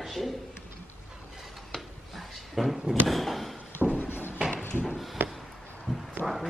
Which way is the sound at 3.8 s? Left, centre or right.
Right.